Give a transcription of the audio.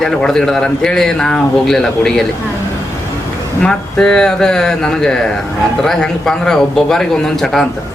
ಎಲ್ಲಿ ಹೊಡೆದು ಗಿಡದಾರ ಅಂತೇಳಿ ನಾ ಹೋಗ್ಲಿಲ್ಲ ಗುಡಿಗೆಲ್ಲಿ. ಮತ್ತೆ ಅದ ನನಗೆ ಒಂಥರ ಹೆಂಗಪ್ಪ ಅಂದ್ರೆ ಒಬ್ಬೊಬ್ಬರಿಗೆ ಒಂದೊಂದು ಚಟ ಅಂತ.